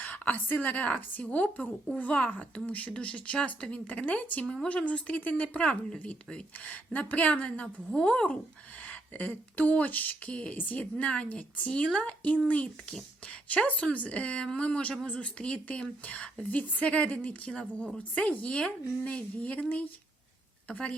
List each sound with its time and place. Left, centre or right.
0.0 s speech: left
20.7 s a woman's voice: centre